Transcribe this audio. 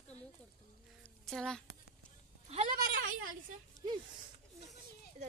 चला। हले बारे हाई हाली से।